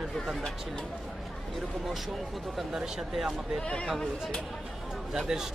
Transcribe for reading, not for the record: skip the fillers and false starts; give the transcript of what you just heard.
দোকানদার ছিলেন। এরকম অসংখ্য দোকানদারের সাথে আমাদের দেখা হয়েছে, যাদের।